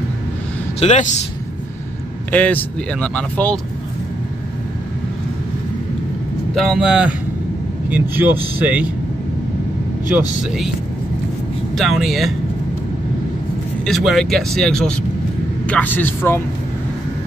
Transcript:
So this is the inlet manifold. Down there, you can just see down here is where it gets the exhaust gases from.